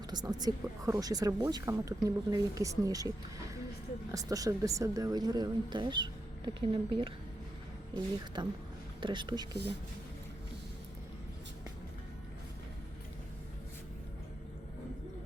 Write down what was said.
Хто знав, ці хороші з грибочками, тут ніби вони в якійсь ніші. 169 гривень теж такий набір. І їх там три штучки є.